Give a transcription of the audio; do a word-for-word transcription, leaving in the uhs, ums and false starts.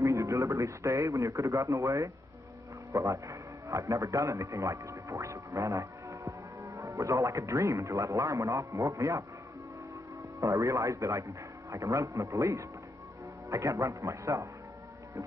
You mean you deliberately stayed when you could have gotten away? Well, I, I've never done anything like this before, Superman. I, it was all like a dream until that alarm went off and woke me up. When I realized that I can, I can run from the police, but I can't run from myself.